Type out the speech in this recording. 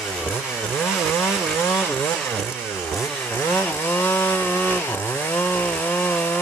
(no speech)